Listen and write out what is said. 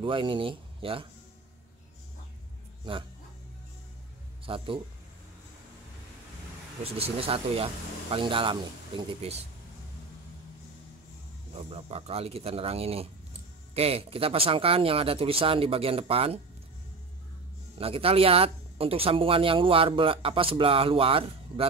Dua ini nih ya. Nah, satu, terus di sini satu ya, paling dalam nih, ring tipis. Udah berapa kali kita nerang ini. Oke, kita pasangkan yang ada tulisan di bagian depan. Nah, kita lihat untuk sambungan yang luar, apa sebelah luar.